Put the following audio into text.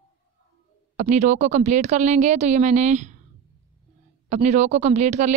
अपनी रो को कंप्लीट कर लेंगे। तो ये मैंने अपनी रो को कंप्लीट कर लिया।